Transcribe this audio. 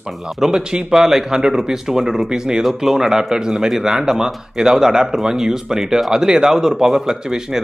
பண்ணலாம். ரொம்ப சீப்பா லைக் 100 ருபீஸ் 200 ருபீஸ்னு ஏதோ க்ளோன் அடாப்டர்ஸ் இந்த மாதிரி ரேண்டமா ஏதாவது அடாப்டர் வாங்கி யூஸ் பண்ணிட்டு அதுல ஏதாவது ஒரு பவர் ஃபிளக்சுவேஷன்.